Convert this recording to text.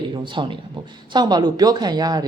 တော့စောင့်နေတာမဟုတ်စောင့်ပါလို့ပြောခံရ။